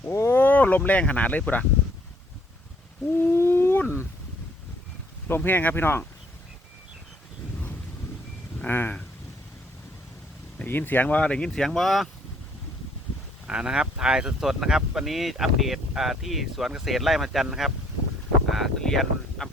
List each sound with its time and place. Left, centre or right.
0.1 s a sound: left
0.9 s speech: left
3.2 s a sound: left
5.3 s speech: left
8.6 s speech: left
10.6 s speech: left; by 12.0 s centre
13.5 s speech: centre